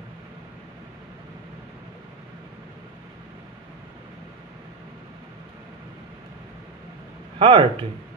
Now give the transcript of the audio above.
Heart.